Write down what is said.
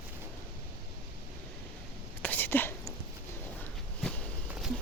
Хтось іде.